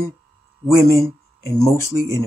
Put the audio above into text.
Women, and mostly in